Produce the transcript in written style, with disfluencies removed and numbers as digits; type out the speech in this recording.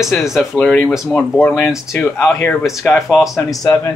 This is the Floridian with some more Borderlands 2 out here with Skyfall 77.